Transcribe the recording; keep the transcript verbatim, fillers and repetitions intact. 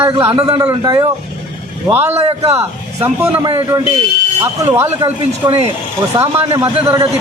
నాయకుల అండదండలు ఉంటాయో వాళ్ళ యొక్క సంపూర్ణమైనటువంటి హక్కులు వాళ్ళు కల్పించుకొని ఒక సామాన్య మధ్యతరగతి.